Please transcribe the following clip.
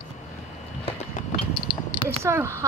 It's so hard.